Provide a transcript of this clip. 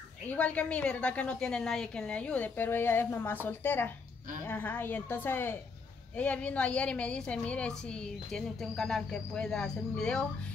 Igual que mí, ¿verdad? Que no tiene nadie quien le ayude, pero ella es mamá soltera. Ajá, y entonces ella vino ayer y me dice, mire, si tiene usted un canal que pueda hacer un video.